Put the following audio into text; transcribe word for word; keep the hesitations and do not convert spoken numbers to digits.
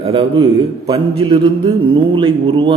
அதாவது பஞ்சிலிருந்து நூலை உருவா.